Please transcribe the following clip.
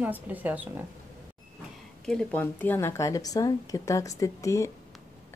Να ας πλησιάσουμε. Και λοιπόν, τι ανακάλυψα, κοιτάξτε τι.